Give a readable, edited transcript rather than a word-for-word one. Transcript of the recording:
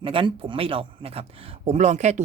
ดังนั้นผมไม่ลองนะครับ ผมลองแค่ตัว